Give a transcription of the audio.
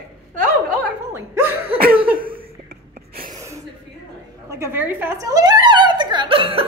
Oh, I'm falling. What does it feel like? Like a very fast elevator at the ground.